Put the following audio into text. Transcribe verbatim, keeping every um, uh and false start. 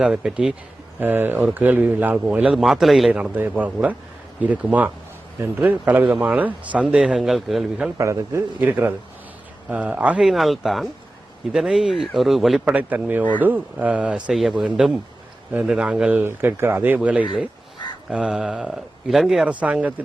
அதை பற்றி அஹ், ஒரு கேள்வி இல்லாமல் போகும், அல்லது மாத்தளையிலே நடந்தது போல கூட இருக்குமா என்று பலவிதமான சந்தேகங்கள், கேள்விகள் பலருக்கு இருக்கிறது. அஹ், ஆகையினால்தான் இதனை ஒரு வெளிப்படைத்தன்மையோடு அஹ், செய்ய வேண்டும் என்று நாங்கள் கேட்கிற அதே வேளையிலே அஹ், இலங்கை அரசாங்கத்தின்.